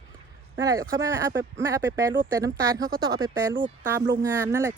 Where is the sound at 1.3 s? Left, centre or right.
Right.